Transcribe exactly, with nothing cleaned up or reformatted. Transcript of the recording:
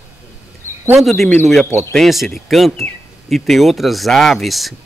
Quando diminui a potência de canto e tem outras aves.